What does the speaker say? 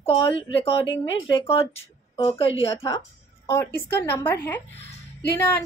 Call recording में record कर लिया था और इसका नंबर है। लीना।